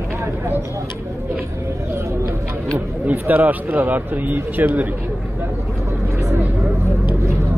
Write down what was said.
İftarı açtılar, artık yiyip içebiliriz.